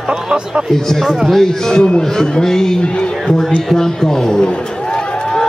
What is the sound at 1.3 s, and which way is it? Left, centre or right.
A man's voice, centre.